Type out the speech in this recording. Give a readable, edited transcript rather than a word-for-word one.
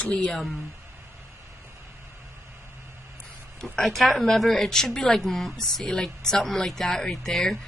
I can't remember. It should be like, see, like something like that right there.